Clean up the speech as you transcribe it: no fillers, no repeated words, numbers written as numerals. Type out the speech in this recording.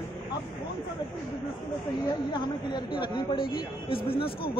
अब कौन सा व्यक्ति इस बिजनेस के लिए सही है, ये हमें क्लियरिटी रखनी पड़ेगी। इस बिजनेस को।